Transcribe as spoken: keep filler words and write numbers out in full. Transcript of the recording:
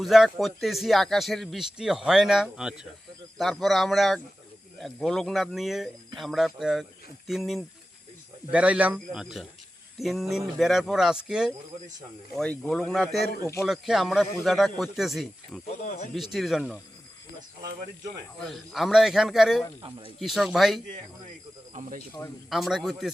পূজা করতেছি, আকাশের বৃষ্টি হয় না। আচ্ছা। তারপর আমরা গোলকনাথ নিয়ে আমরা আহ, তিন দিন বেড়াইলাম। আচ্ছা। তিন দিন বেড়ার পর আজকে ওই গোলকনাথের উপলক্ষে আমরা পূজাটা করতেছি বৃষ্টির জন্য। আমরা এখানকার কৃষক ভাই, আমরা করতেছি।